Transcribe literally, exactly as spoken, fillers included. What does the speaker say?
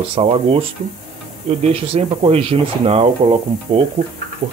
Sal a gosto. Eu deixo sempre para corrigir no final, coloco um pouco, porque